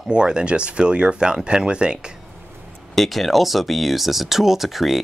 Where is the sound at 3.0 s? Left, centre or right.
Centre.